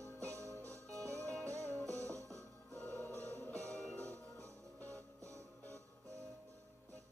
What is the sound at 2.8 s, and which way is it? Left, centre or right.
Music, left.